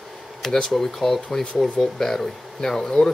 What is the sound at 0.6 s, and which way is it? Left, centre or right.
Speech, centre.